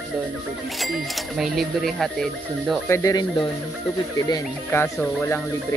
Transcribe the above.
Doon 250. May libre hatid sundo. Pwede rin doon 250 din. Kaso walang libre.